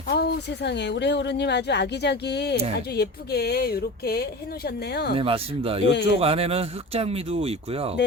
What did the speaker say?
아우 세상에, 우리 해오루님 아주 아기자기 네. 아주 예쁘게 이렇게 해놓으셨네요. 네, 맞습니다. 네. 이쪽 안에는 흑장미도 있고요. 네.